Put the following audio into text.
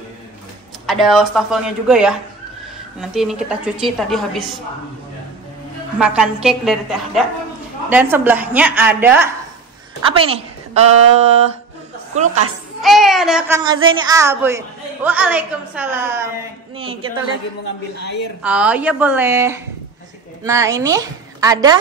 Ada wastafelnya juga ya. Nanti ini kita cuci, tadi habis makan cake dari Teh Ahda. Dan sebelahnya ada apa ini? Kulkas. Ada Kang Aza ini, Boy. Waalaikumsalam. Nih kita lihat. Lagi mau ngambil air. Oh iya boleh. Nah ini ada.